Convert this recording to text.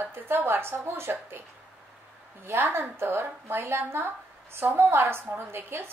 मालमत्तेचा वारसा होऊ शकते. यानंतर महिलांना समवारस म्हणून देखील.